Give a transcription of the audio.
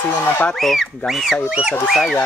Yung ng pato, gangsa ito sa Bisaya.